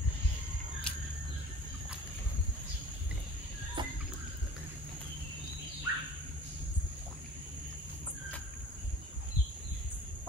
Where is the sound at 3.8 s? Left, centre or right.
Centre.